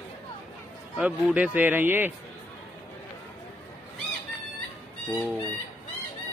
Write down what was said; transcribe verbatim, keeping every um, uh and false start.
और बूढ़े शेर हैं ये। ओ।